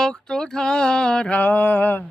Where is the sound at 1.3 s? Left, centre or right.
Left.